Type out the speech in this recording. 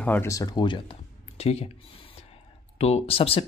Hard reset हो जाता, ठीक है। तो सबसे